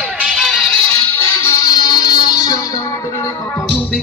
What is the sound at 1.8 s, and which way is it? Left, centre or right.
Music, left.